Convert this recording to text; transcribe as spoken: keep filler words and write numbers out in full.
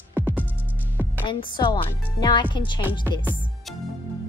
And so on. Now I can change this.